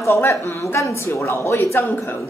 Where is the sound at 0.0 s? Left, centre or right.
Left.